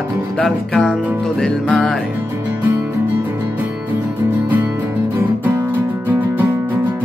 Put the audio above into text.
Dal canto del mare.